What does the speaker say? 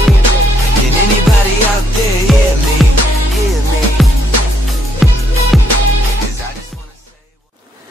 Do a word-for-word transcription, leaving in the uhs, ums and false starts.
Can anybody out there hear me? Hear me? 'Cause I just wanna say.